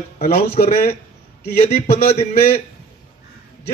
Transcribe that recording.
Announce कर रहे हैं कि यदि 15 दिन में।